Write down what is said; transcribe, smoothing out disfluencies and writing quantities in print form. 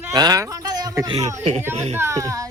ఆ?